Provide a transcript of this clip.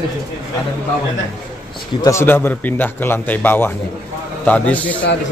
Ada di bawah. Kita sudah berpindah ke lantai bawah nih. Tadi.